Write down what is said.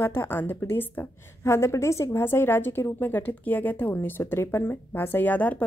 था आंध्र प्रदेश का। आंध्र प्रदेश एक भाषाई राज्य के रूप में गठित किया गया था 1953 में। भाषाई आधार पर।